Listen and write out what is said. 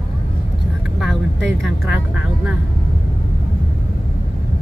ចាក្តៅមែនទែនខាងក្រៅក្តៅណាស់។